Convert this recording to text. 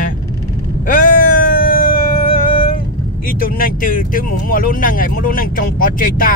Ít tụi này từ từ một mua luôn năng ngày mua luôn năng trong bảo chế ta.